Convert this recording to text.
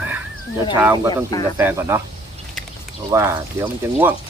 เช้าๆก็ต้องกินกาแฟก่อนเนาะ เพราะว่าเดี๋ยวมันจะง่วง